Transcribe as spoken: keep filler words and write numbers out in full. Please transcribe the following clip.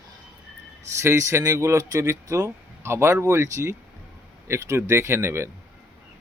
সেই শ্রেণীগুলোর চরিত্র আবার বলছি, একটু দেখে নেবেন।